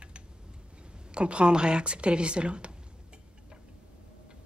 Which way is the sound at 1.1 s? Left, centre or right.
Right.